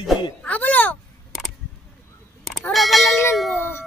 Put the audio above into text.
हाँ बोलो। और बोलो।